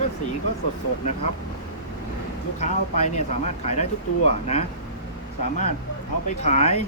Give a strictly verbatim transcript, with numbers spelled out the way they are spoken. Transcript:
สีก็สดๆนะครับ ลูกค้าเอาไปเนี่ยสามารถขายได้ทุกตัวนะ สามารถเอาไปขาย